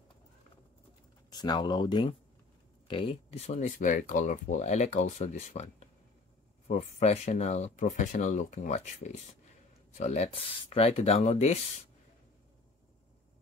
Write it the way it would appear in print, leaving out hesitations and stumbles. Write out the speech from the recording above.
It's now loading. Okay, this one is very colorful. I like also this one. Professional looking watch face. So let's try to download this.